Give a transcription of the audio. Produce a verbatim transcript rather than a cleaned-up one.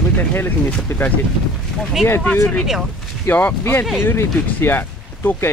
Miten Helsingissä pitäisi Niin vientiyri- video. Joo, vientiyrityksiä tukea?